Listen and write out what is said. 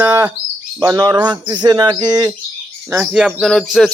না, বা নরম হাঁকতেছে নাকি নাকি আপনার হচ্ছে।